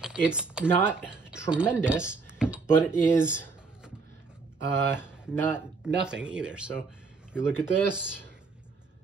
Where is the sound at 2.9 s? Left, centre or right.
Centre.